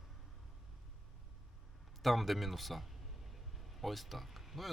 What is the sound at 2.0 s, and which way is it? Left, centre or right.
Speech, centre.